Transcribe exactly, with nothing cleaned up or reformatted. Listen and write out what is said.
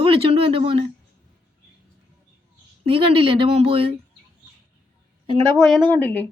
വിളിച്ചോണ്ട് പോ എന്റെ മോനെ. നീ കണ്ടില്ലേ എന്റെ മോൻ പോയത്? എങ്ങടാ പോയെന്ന് കണ്ടില്ലേ?